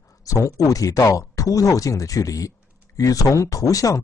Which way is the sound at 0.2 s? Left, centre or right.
Left.